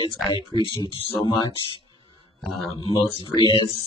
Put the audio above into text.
I appreciate you so much. Melissa Frias.